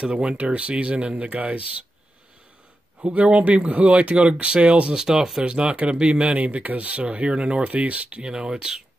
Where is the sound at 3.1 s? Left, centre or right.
Right.